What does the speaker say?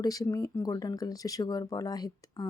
थोडेसे मी गोल्डन कलरचे sugar ball आहेत.